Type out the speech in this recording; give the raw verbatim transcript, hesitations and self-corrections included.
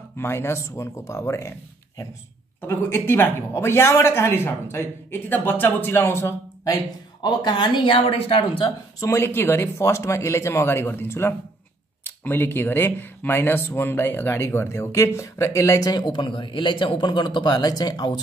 Minus वानको power N. हेर्नुहोस्, तपाईँको यति बाँकी भयो। अब यहाँबाट कहानी स्टार्ट हुन्छ है। यति त बच्चा बुच्चीलाई आउँछ है। अब कहानी यहाँबाट स्टार्ट हुन्छ। सो मैले के गरेँ, फर्स्टमा यसलाई चाहिँ म अगाडि गरिदिन्छु ल। मैले के गरेँ, माइनस वानलाई अगाडि गरिदिएँ, ओके। र यसलाई चाहिँ ओपन गरेँ। यसलाई चाहिँ ओपन गर्न तपाईँहरूलाई चाहिँ आउँछ।